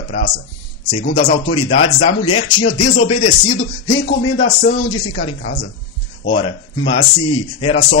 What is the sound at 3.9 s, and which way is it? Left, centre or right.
Speech, left.